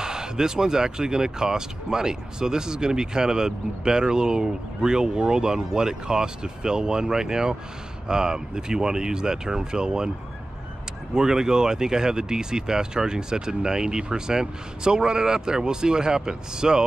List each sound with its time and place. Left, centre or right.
0.0 s speech: centre
11.1 s speech: centre